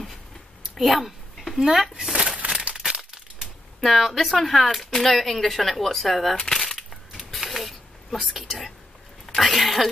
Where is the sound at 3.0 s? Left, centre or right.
Centre.